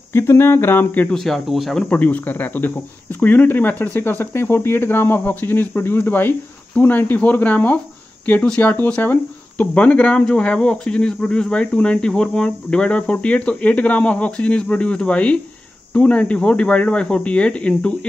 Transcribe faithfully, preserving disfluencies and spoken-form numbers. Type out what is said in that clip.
कितना gram K two C R two O seven produce कर रहा है। तो देखो इसको unitary method से कर सकते हैं। Forty eight gram of oxygen is produced by two ninety four gram of K two C R two O seven. तो वन ग्राम जो है वो oxygen is produced by two ninety four point divide by forty eight, तो eight gram of oxygen is produced by two ninety four divided by forty eight into.